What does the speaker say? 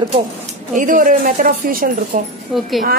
இருக்கும். இது ஒரு method of fusion இருக்கும். ஓகே.